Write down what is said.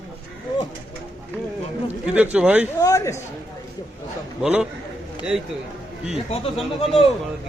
কি দেখছো ভাই বলো? এই তো। কি? কত কত?